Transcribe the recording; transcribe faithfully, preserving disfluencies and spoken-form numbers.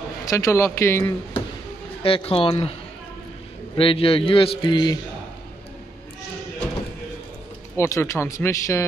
Central locking, aircon, radio, U S B, auto transmission.